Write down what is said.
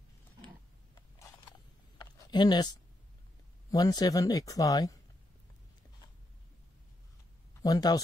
NS 1785 1000.